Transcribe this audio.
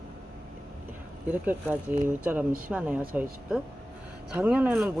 이렇게까지 웃자람이 심하네요. 저희 집도. 작년에는.